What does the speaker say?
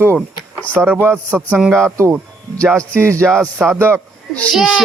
सर्व सत्संगातून जास्तीत जास्त साधक शिष्य.